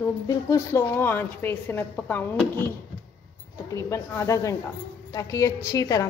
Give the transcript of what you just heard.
तो बिल्कुल स्लो आंच पे इसे मैं पकाऊंगी तकरीबन आधा घंटा, ताकि ये अच्छी तरह।